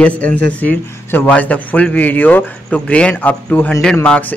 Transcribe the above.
Answer sheet. So watch the full video to gain up to 100 marks.